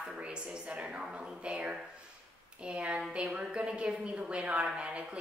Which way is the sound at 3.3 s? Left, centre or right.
Centre.